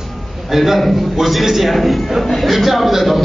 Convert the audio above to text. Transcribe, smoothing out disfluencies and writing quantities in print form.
Amen. Osilisi, hein? You tell me that.